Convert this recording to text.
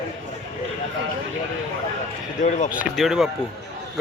Siddhewadi Bapu.